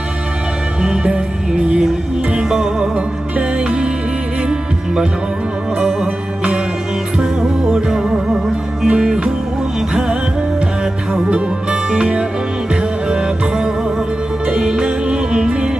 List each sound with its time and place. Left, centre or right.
0.8 s music: centre
2.4 s music: centre
7.7 s music: centre
11.1 s music: right